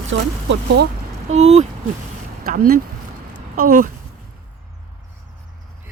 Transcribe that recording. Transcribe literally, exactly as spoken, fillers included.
สวนปวดโพอุ้ย กำนึง โอ้